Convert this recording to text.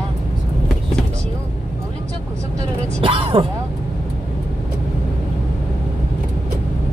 잠시 후 오른쪽 고속도로로 진입하세요.